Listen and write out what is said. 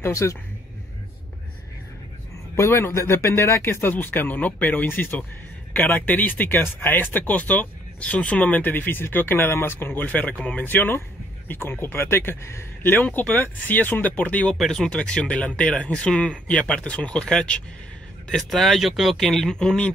Entonces, pues bueno, dependerá qué estás buscando, ¿no? Pero insisto, características a este costo son sumamente difíciles. Creo que nada más con Golf R, como menciono, y con Cupra Ateca. León Cupra sí es un deportivo, pero es un tracción delantera. Y aparte es un hot hatch. Está, yo creo que en un